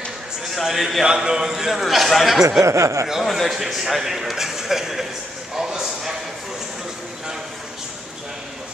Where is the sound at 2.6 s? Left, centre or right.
Right.